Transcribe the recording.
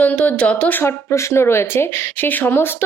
যত শর্ট প্রশ্ন রয়েছে সেই সমস্ত।